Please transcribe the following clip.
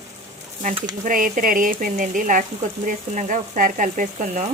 మన chicken fry అయితే ready అయిపోయిందండి. లాస్ట్ కొత్తిమీర వేసుకున్నాక ఒకసారి కలిపేసుకుందాం.